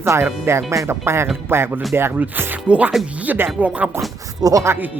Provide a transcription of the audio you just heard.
ใส่แดกแม่งแต่แป้งแป้งมันแดก ว้ายเหี้ยแดกลงครับว้าย